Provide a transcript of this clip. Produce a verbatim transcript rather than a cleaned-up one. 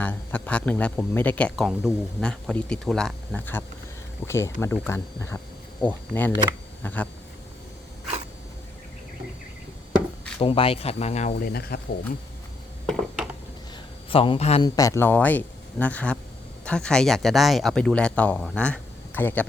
สักพักหนึ่งแล้วผมไม่ได้แกะกล่องดูนะ พอดีติดธุระนะครับ โอเค มาดูกันนะครับ โอ้แน่นเลยนะครับ ตรงใบขัดมาเงาเลยนะครับผม สองพันแปดร้อย นะครับ ถ้าใครอยากจะได้เอาไปดูแลต่อนะ ใครอยากจะ